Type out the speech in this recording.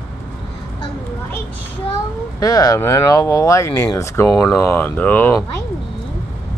A light show? Yeah, man, all the lightning that's going on, though. Lightning?